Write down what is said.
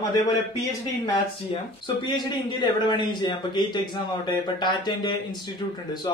അതേപോലെ PhD in maths ചെയ്യാം. So PhD ഇന്ത്യയിൽ എവിടെ വേണമെങ്കിലും ചെയ്യാം. ഇപ്പൊ ഗേറ്റ് എക്സാം ആവട്ടെ, ഇപ്പൊ ടാറ്റന്റെ ഇൻസ്റ്റിറ്റ്യൂട്ട് ഉണ്ട്. സോ